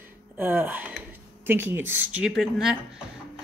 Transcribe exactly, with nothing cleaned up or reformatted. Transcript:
Uh, thinking it's stupid and that.